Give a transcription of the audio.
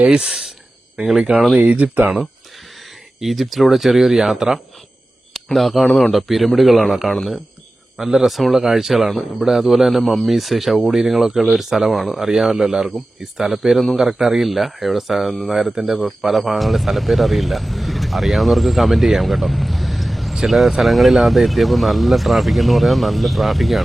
Guys, നിങ്ങൾ ഈ കാണുന്ന ഈജിപ്താണ്. ഈജിപ്തിലൂടെ ചെറിയൊരു യാത്ര. ഇതാ കാണുന്നുണ്ടോ, പിരമിഡുകളാണ് കാണുന്നത്. നല്ല രസമുള്ള കാഴ്ചകളാണ് ഇവിടെ. അതുപോലെ തന്നെ മമ്മീസ്, ശവകുടീരങ്ങളൊക്കെ ഉള്ള ഒരു സ്ഥലമാണ്. അറിയാമല്ലോ എല്ലാവർക്കും. ഈ സ്ഥലപ്പേരൊന്നും കറക്റ്റ് അറിയില്ല. ഇവിടെ നഗരത്തിന്റെ പല ഭാഗങ്ങളുടെ സ്ഥലപ്പേരറിയില്ല. അറിയാവുന്നവർക്ക് കമൻറ്റ് ചെയ്യാം കേട്ടോ. ചില സ്ഥലങ്ങളിൽ ആദ്യം എത്തിയപ്പോൾ നല്ല ട്രാഫിക് എന്ന് പറഞ്ഞാൽ നല്ല ട്രാഫിക്കാണ്.